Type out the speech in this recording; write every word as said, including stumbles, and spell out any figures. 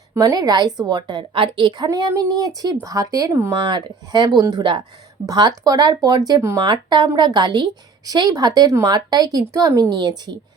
মানে rice water. আর এখানে আমি নিয়েছি ভাতের মাড়। হ্যাঁ বন্ধুরা, ভাত করার পর যে মাড়টা আমরা গালি, সেই ভাতের মাড়টাই কিন্তু আমি নিয়েছি।